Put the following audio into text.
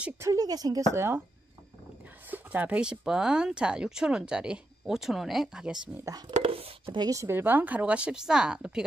틀리게 생겼어요. 자, 120번. 자, 6,000원짜리 5,000원에 가겠습니다. 자, 121번 가로가 14, 높이가.